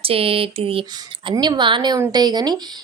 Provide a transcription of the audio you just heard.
నచ్చేటివి అన్నీ బాగానే ఉంటాయి కానీ.